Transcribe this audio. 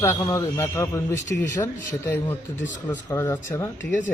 এখন matter of investigation, সেটা এই মুহূর্তে ডিসক্লোজ করা যাচ্ছে না, ঠিক আছে।